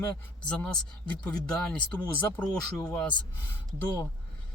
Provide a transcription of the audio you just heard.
За нас відповідальність. Тому запрошую вас до.